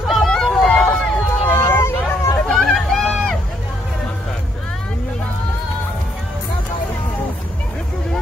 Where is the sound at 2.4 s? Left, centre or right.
Centre.